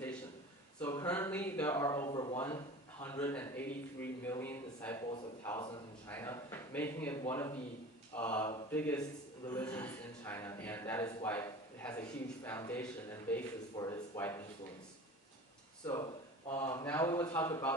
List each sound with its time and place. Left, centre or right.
0.7 s a man's voice: centre
15.8 s a man's voice: centre